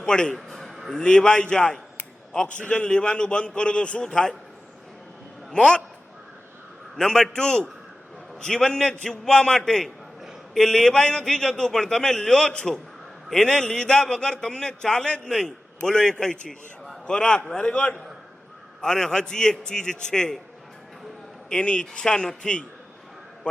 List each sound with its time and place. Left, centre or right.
0.0 s a man's voice: centre
0.3 s a sound: centre
0.9 s a man's voice: centre
5.5 s a man's voice: centre
6.9 s a man's voice: centre; by 18.0 s left
18.8 s a man's voice: centre
21.5 s a man's voice: left